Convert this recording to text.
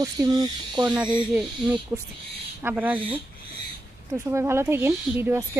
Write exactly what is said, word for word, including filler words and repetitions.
পশ্চিম কর্নারে যে মেঘ করছে, আবার আসবো। তো সবাই ভালো থাকেন। ভিডিও আজকে।